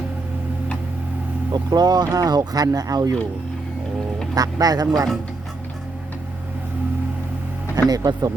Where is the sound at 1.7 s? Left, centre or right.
Right.